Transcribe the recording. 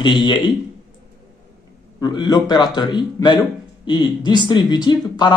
اللي هي I، l'opérateur I مالو؟ Est distributive par.